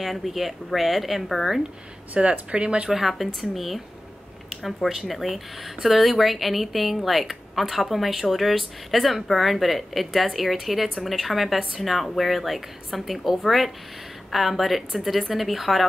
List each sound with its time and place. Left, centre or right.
0.0 s speech: centre
2.1 s speech: centre
2.9 s speech: centre
4.8 s speech: centre